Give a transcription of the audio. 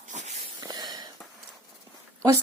Ось.